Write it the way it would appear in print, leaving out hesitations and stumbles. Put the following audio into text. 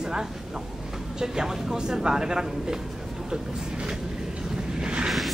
No, cerchiamo di conservare veramente tutto il possibile.